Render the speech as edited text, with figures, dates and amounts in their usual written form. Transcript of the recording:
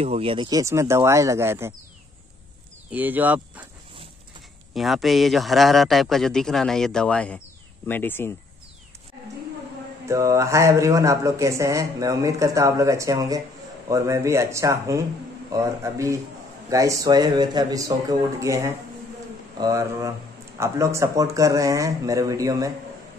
हो गया। देखिए इसमें दवाएं लगाए थे। ये जो आप यहाँ पे ये जो हरा हरा टाइप का जो दिख रहा है ना, ये दवाएं है, मेडिसिन। तो हाय एवरीवन, आप लोग कैसे हैं? मैं उम्मीद करता हूँ आप लोग अच्छे होंगे और मैं भी अच्छा हूँ। और अभी गाइस सोए हुए थे, अभी सो के उठ गए हैं और आप लोग सपोर्ट कर रहे हैं मेरे वीडियो में।